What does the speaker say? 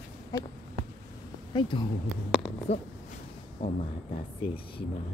はい。はい、どうぞ。お待たせしま